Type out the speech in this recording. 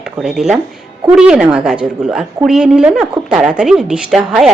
করে দিলাম কুড়িয়ে নেওয়া গাজরগুলো। আর কুড়িয়ে নিলে না খুব তাড়াতাড়ি ডিশটা হয়।